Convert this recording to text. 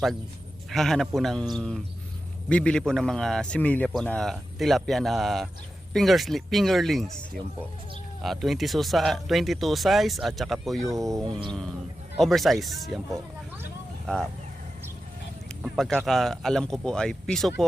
Paghahanap po ng bibili po ng mga similya po na tilapia na fingerlings, yun po. 22 size at saka po yung oversize, yan po. Ang pagkakaalam ko po ay piso po.